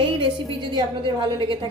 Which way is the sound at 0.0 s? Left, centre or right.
Right.